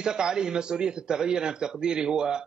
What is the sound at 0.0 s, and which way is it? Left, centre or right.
Speech, centre.